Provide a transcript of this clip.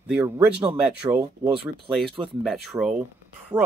The original Metro was replaced with Metro Pro.